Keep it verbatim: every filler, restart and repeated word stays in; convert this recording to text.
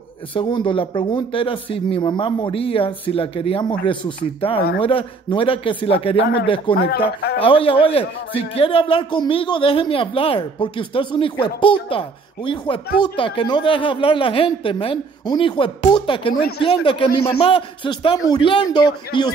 Segundo, la pregunta era si mi mamá moría, si la queríamos resucitar. No era, no era que si la queríamos desconectar. Oye, oye, si quiere hablar conmigo, déjeme hablar, porque usted es un hijo de puta, un hijo de puta que no deja hablar la gente, man. Un hijo de puta que no entiende que mi mamá se está muriendo y usted